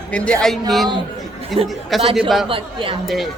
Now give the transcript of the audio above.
Hindi, I mean, hindi, kasi di ba, Bad joke, but yeah. Hindi.